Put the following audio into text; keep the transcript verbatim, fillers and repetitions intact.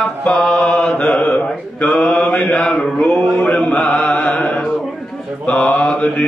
Father coming down the road a mile. Father, do